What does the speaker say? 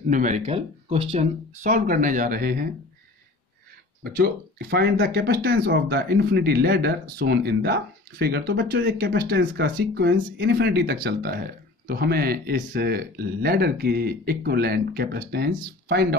Numerical question solve करने जा रहे हैं। बच्चों, find the capacitance of the infinity ladder shown in the figure. तो बच्चों, ये कैपेसिटेंस का सीक्वेंस इन्फिनिटी तक चलता है, तो हमें इस लैडर की equivalent capacitance find